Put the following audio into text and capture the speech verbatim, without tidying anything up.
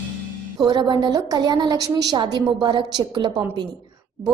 బోరబండలో కళ్యాణలక్ష్మి షాదీ ముబారక్ చెక్కుల పంపిణీ.